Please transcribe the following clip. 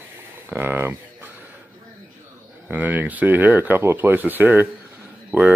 And then you can see here a couple of places here where